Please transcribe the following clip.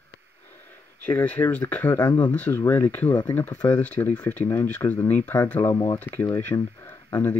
So guys, here is the Kurt Angle, and this is really cool. I think I prefer this to Elite 59 just because the knee pads allow more articulation, and the